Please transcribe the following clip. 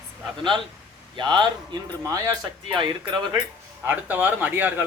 அதனால் யார் இன்று மாயா சக்தியா இருக்கிறவர்கள் அடுத்த வாரம் அடியார்கள்.